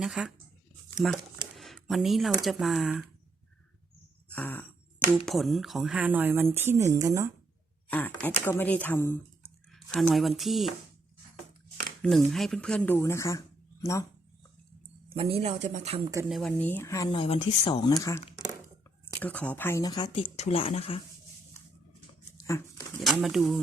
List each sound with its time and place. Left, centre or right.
0.0 s speech: centre
4.3 s throat clearing: centre
5.1 s speech: centre
7.9 s speech: centre
12.0 s speech: centre
15.1 s speech: right
16.3 s speech: centre
19.2 s speech: centre; by 21.0 s left
22.4 s dog: centre
23.0 s speech: centre